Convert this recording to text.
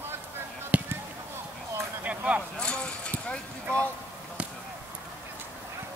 Kijk, kwart. Geef die bal.